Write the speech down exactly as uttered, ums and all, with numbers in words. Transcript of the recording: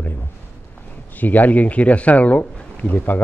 Si alguien quiere hacerlo y le pagamos.